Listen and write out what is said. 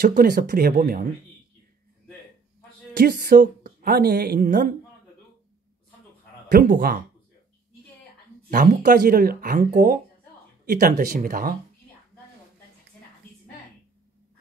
접근해서 풀이해보면 기석 안에 있는 병부가 나뭇가지를 안고 있다는 뜻입니다.